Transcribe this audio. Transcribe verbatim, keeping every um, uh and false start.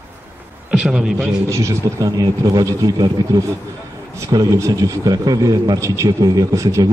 Szanowni Państwo, dzisiejsze spotkanie prowadzi trójka arbitrów z Kolegium Sędziów w Krakowie. Marcin Ciepły jako sędzia.